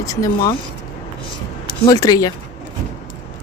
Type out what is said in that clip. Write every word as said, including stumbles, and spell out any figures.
Нема. нуль три є.